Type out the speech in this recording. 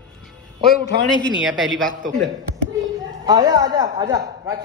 ओए उठाने की नहीं है पहली बात तो। आजा आजा आजा।